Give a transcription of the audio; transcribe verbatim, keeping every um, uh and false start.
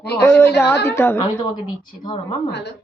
ওই ওই দাওয়া দিতে হবে। আমি তোমাকে দিচ্ছি, ধরো মাম্মা।